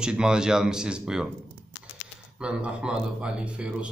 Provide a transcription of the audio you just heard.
İdmana gəlmisiniz, buyurun. Mən Ahmadov Ali Feyruz.